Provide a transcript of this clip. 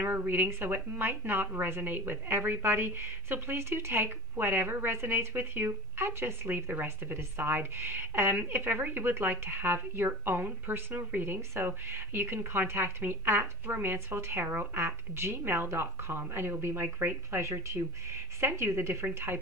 Reading, so it might not resonate with everybody. So please do take whatever resonates with you and just leave the rest of it aside. If ever you would like to have your own personal reading, so you can contact me at romancefultarot@gmail.com, and it will be my great pleasure to send you the different type